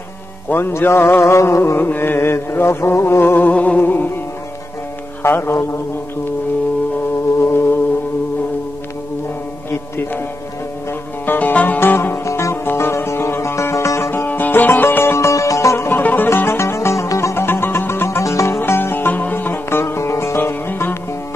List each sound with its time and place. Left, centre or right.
0.5 s mantra: left
1.3 s music: left
1.8 s mantra: left
3.5 s music: left
5.2 s mantra: left
7.3 s music: left
9.7 s music: left
12.3 s music: left
14.1 s music: left
16.0 s music: left
16.3 s music: left
18.2 s music: left
18.6 s music: left